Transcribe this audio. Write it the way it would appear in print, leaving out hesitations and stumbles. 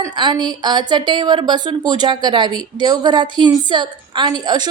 आणि चटईवर बसून पूजा करावी. देवघरात हिंसक आणि अशुभ.